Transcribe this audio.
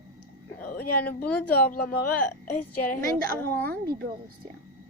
Yəni bunu cavablamağa heç gərək Mən də yoxdur. Ağmalanın bibi oğlusuyam.